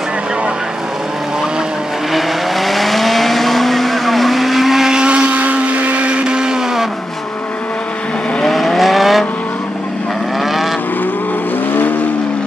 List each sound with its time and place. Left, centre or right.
2.1 s vehicle: centre
4.9 s vehicle: right
8.5 s vehicle: centre